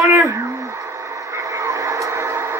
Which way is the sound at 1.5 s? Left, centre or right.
Right.